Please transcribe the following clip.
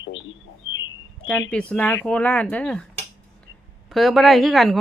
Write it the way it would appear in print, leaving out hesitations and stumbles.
อาจารย์ปริศนาโคราชเด้อ เผลอบ่ได้คือกัน